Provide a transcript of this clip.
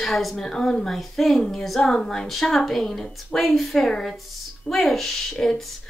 Advertisement on my thing is online shopping, it's Wayfair, it's Wish, it's